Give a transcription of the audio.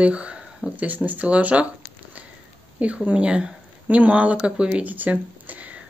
Их вот здесь на стеллажах. Их у меня немало, как вы видите.